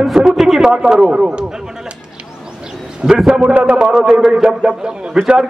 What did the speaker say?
संस्कृति की बात करो। बिरसा मुंडा ता बारो ते जब विचार।